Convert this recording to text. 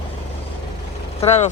Travel.